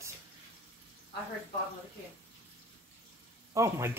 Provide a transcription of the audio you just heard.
I heard the bottom of the can. Oh my.